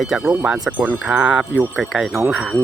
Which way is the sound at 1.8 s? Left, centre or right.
Centre.